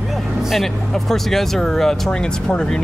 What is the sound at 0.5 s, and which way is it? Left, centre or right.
Speech, centre.